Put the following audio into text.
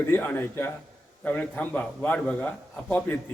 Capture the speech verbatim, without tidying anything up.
कधी आणायच्या? त्यामुळे थांबा, वाट बघा, आपोआप येतील.